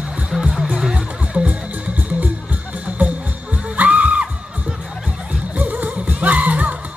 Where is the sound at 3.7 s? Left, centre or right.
Right.